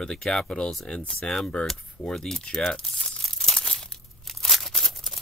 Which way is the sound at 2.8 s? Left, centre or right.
Centre.